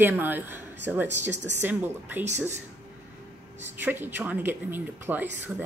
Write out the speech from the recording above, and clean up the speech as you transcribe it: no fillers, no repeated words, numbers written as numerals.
Demo. So let's just assemble the pieces. It's tricky trying to get them into place without